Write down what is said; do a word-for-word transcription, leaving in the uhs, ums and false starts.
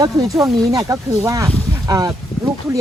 ก็คือช่วงนี้เนี่ยก็คือว่าเอ่อลูกทุเรียน